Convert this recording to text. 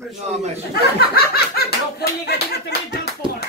No, ma Lo collega direttamente al porto.